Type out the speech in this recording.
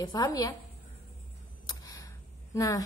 Paham ya? Nah,